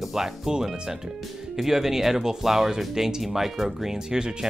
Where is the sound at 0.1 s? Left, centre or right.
Centre.